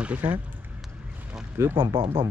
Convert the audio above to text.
Cái khác. Cứ pòm pòm pòm.